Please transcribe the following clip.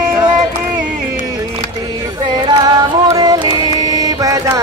लगी, तीसरा मुरली बजा।